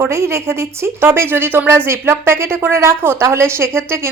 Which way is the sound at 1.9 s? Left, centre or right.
Right.